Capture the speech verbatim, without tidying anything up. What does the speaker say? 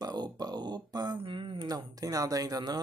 Opa, opa, opa. Hum, não, não tem nada ainda não.